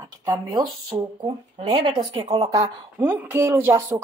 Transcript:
Aqui tá meu suco. Lembra que eu queria colocar 1 quilo de açúcar?